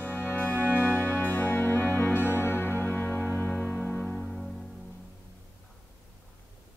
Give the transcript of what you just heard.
(no speech)